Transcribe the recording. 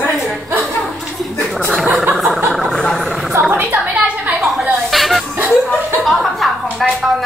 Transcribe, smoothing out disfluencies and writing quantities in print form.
สองคนนี้จำไม่ได้ใช่ไหมบอกมาเลย อ๋อคำถามของไดตอน